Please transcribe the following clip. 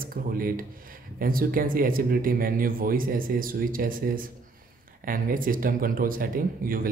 Scroll it. Once you can see accessibility menu, voice access, switch access, and guys system control setting, you will